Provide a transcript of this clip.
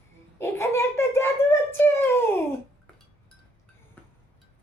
এখানে একটা জাদু আছে।